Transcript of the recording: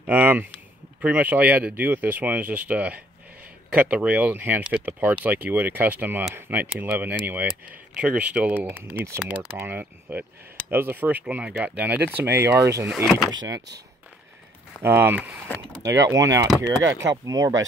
Pretty much all you had to do with this one is just cut the rails and hand fit the parts like you would a custom 1911 anyway. Trigger's still a little, needs some work on it, but that was the first one I got done. I did some ARs and 80%. I got one out here. I got a couple more, but I